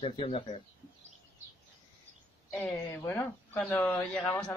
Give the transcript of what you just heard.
Intención de hacer? Bueno, cuando llegamos a